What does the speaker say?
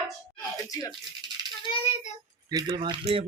ಎಂಕುಲು ಮದ್ವೆ.